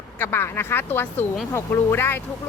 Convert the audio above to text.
กระบะนะคะ ตัวสูง 6 รูได้ทุก